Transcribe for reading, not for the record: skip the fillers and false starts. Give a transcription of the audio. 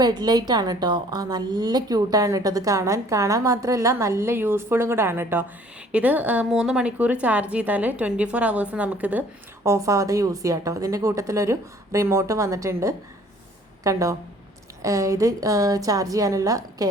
Bed light ആണ് കേട്ടോ. നല്ല ക്യൂട്ടാണ് കേട്ടോ ഇത് കാണാൻ. കാണാൻ മാത്രമല്ല, നല്ല യൂസ്ഫുള്ളും കൂടെ ആണ് കേട്ടോ. ഇത് 3 മണിക്കൂർ ചാർജ് ചെയ്താൽ 24 അവേഴ്സ് നമുക്കിത് ഓഫ് ആവാതെ യൂസ് ചെയ്യാം കേട്ടോ. ഇതിന്റെ കൂട്ടത്തിലൊരു റിമോട്ട് വന്നിട്ടുണ്ട്, കണ്ടോ. ഇത് ചാർജ് ചെയ്യാനുള്ള.